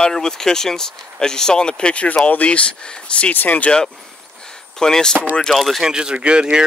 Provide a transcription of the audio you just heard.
With cushions. As you saw in the pictures, all these seats hinge up. Plenty of storage. All the hinges are good here.